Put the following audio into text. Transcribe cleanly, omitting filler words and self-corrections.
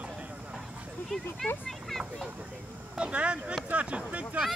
You can get this? Ben, big touches, big touches.